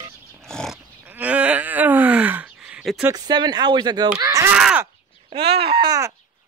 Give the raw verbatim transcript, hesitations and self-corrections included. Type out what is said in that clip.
It took seven hours ago. Ah! Ah!